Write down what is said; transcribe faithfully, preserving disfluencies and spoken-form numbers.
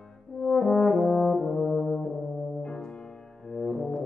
(no speech)